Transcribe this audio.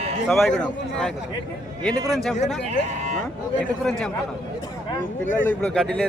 సవాయిగూడెం. ఏంటి గురించి చెప్తున్నా? ఏంటి గురించి చెప్తున్నా? పిల్లలు ఇప్పుడు గడ్డి లేదు.